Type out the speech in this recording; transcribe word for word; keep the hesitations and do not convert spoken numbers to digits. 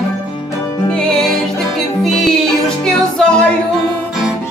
Desde que vi os teus olhos.